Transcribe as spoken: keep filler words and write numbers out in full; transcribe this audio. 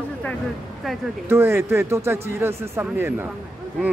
是在这，在这里。对对，都在极乐寺上面呢。嗯。